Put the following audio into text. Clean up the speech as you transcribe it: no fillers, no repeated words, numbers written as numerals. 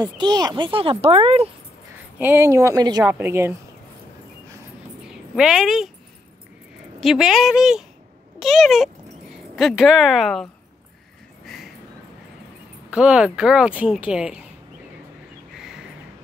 Was that? Was that a bird? And you want me to drop it again. Ready? You ready? Get it. Good girl. Good girl, Trinket.